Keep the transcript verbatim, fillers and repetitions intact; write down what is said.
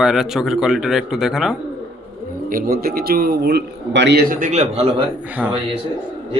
পায়রার চোখের কোয়ালিটিটা একটু দেখে নাও। এর মধ্যে কিছু ভুল বাড়ি এসে দেখলে ভালো হয়। হ্যাঁ। সবাই এসে।